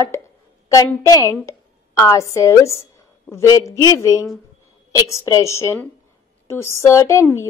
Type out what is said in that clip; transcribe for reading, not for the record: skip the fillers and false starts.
Content ourselves with giving expression to certain.